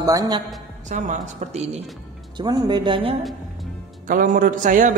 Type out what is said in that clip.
Banyak sama seperti ini. Cuman bedanya kalau menurut saya.